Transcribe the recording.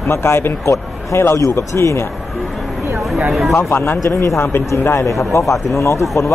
มากลายเป็นกฎให้เราอยู่กับที่เนี่ย ความฝันนั้นจะไม่มีทางเป็นจริงได้เลยครับก็ฝากถึงน้องๆทุกคน